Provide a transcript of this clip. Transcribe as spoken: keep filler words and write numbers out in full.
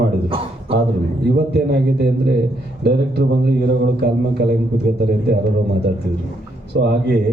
ಮಾಡಿದರು. ಆದ್ರೂ ಇವತ್ತೇನಾಗಿದೆ ಅಂದರೆ, ಡೈರೆಕ್ಟ್ರು ಬಂದರೆ ಹೀರೋಗಳು ಕಾಲ್ ಮೇಲೆ ಕಾಲು ಕೂತ್ಕೋತಾರೆ ಅಂತ ಯಾರೋ ಮಾತಾಡ್ತಿದ್ರು. ಸೊ ಹಾಗೆ.